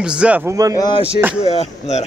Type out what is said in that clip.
بزاف وما شي شوية. الله.